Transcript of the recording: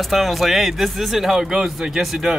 Last time I was like, hey, this isn't how it goes. It's like, yes, it does.